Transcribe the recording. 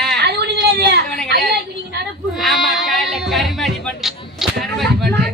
அது ஒண்ணு கிடையாது. அது ஒண்ணும் கிடையாது. ஐயாக்கு நீங்க நடப்பு. ஆமா, காலையில கருமாதி பண்ற, கருமாதி பண்ற.